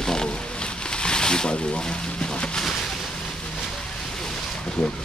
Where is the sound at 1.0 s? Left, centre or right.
Left.